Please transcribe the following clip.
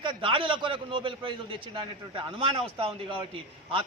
దాడుల కొరకు నోబెల్ ప్రైజులు తెచ్చిండు అనేటువంటి అనుమానం వస్తూ ఉంది. కాబట్టి ఆ